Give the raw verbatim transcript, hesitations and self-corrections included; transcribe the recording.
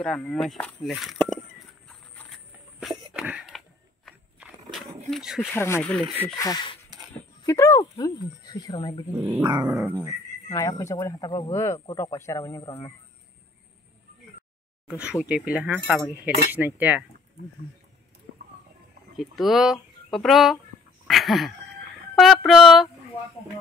Ran mai le. Susar mai bele susar. Kitro. Susar mai bele. Maya khaisa bole hata babu koto kaisa rabani brahma. Suite pila ha tabagi helis naita. Kitu papro. Papro.